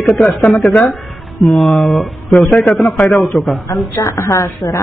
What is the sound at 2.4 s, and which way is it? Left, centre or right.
Speech, centre.